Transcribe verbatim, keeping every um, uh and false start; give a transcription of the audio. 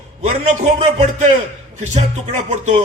वर्ण खोबरं पडतं, खिशात तुकडा पडतो.